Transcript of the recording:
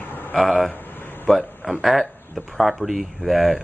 But I'm at the property that